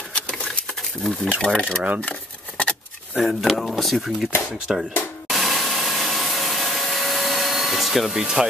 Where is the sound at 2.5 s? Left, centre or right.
Left.